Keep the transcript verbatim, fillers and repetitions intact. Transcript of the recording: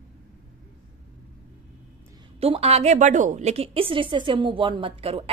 तुम आगे बढ़ो, लेकिन इस रिश्ते से मूव ऑन मत करो।